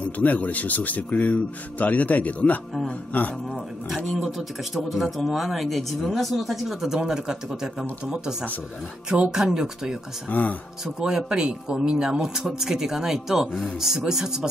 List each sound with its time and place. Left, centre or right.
0.2 s a man's voice: left
4.7 s a man's voice: centre
10.3 s a man's voice: left
11.0 s speech: centre